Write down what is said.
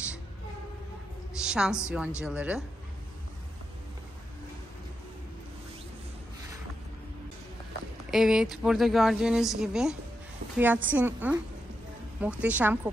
Şans yoncaları. Evet, burada gördüğünüz gibi Hyacinth'in muhteşem.